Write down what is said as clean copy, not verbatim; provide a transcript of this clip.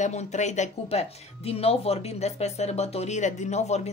Un 3 de cupe. Din nou vorbim despre sărbătorire, din nou vorbim.